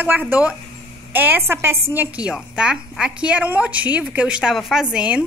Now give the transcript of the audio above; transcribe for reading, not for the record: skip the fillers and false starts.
Guardou essa pecinha aqui, ó, tá? Aqui era um motivo que eu estava fazendo.